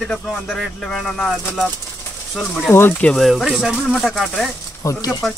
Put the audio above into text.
அப்புறம் அந்த ரேட்ல வேணும்னா அதெல்லாம் சொல்ல முடியாது. Okay bye, okay. Sample மட்டும் காட்டுறேன். ஓகே.